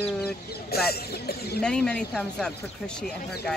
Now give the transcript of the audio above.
But many, many thumbs up for Khushi and her guide.